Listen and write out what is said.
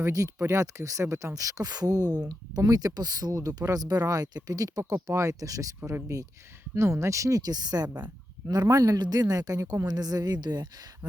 Наведіть порядки у себе там в шкафу, помийте посуду, порозбирайте, підіть покопайте, щось поробіть. Ну, начніть із себе. Нормальна людина, яка нікому не завідує.